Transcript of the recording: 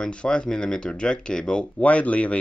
3.5mm jack cable widely available.